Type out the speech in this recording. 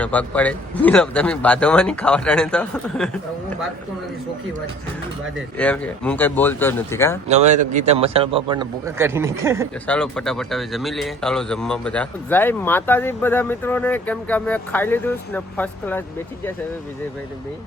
પગ પડે. મિલપ, તમે બાધોમાં નહીં ખાવા ટાણે તો. હું બાંધતો નથી, સોખી વાત છે, ઈ બાંધે. એમ છે, હું કઈ બોલતો નથી કા. અમે તો ગીતા મસાલા પાપડ ને ભૂકા કરીને કે. ચાલો ફટાફટ હવે જમી લઈએ. ચાલો જમવા બધા. જય માતાજી બધા મિત્રોને. કેમ કે અમે ખાઈ લીધું છે ને ફર્સ્ટ ક્લાસ બેસી ગયા છે હવે વિજયભાઈ ને બે.